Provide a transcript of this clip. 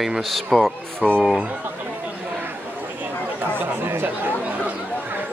Famous spot for.